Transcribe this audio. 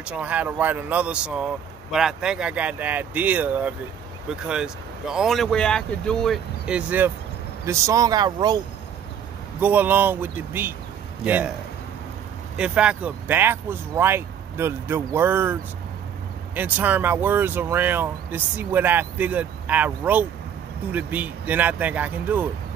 On how to write another song, but I think I got the idea of it, because the only way I could do it is if the song I wrote go along with the beat. Yeah. And if I could backwards write the words and turn my words around to see what I figured I wrote through the beat, then I think I can do it.